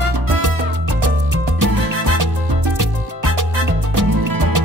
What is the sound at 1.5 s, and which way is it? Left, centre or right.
Music, right.